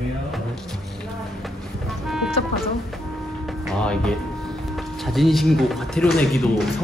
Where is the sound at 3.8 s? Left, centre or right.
Centre.